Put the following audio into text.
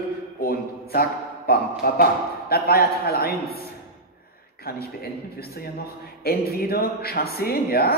Und zack, bam, bam, bam. Das war ja Teil 1. Kann ich beenden, wisst ihr ja noch. Entweder Chassé, ja.